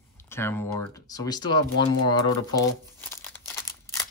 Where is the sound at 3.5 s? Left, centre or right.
Centre.